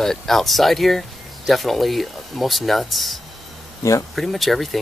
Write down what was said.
But outside here, definitely most nuts. Yeah. Pretty much everything.